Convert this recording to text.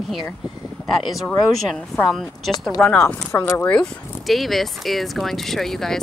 Here, that is erosion from just the runoff from the roof. Davis is going to show you guys.